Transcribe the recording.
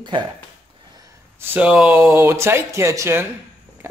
Okay. So tight kitchen.